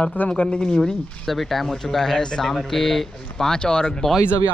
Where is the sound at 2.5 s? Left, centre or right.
Centre.